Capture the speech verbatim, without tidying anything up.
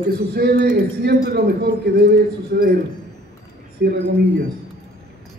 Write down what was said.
Que sucede es siempre lo mejor que debe suceder. Cierra comillas.